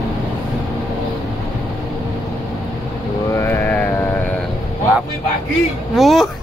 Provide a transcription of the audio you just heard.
Wah, kopi pagi. Wuh.